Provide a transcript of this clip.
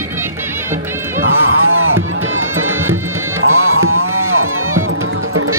آہا، آہا۔